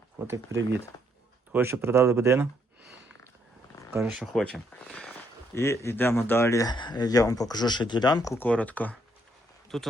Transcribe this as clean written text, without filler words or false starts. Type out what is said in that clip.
Котик, привіт. Хочеш, щоб продали будинок? Каже, що хоче. І йдемо далі. Я вам покажу ще ділянку коротко. Тут.